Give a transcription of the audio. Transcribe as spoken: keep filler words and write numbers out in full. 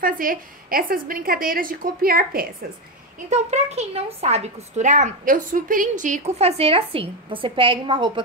Fazer essas brincadeiras de copiar peças. Então, pra quem não sabe costurar, eu super indico fazer assim. Você pega uma roupa